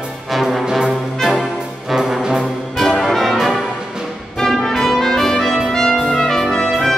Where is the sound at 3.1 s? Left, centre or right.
Centre.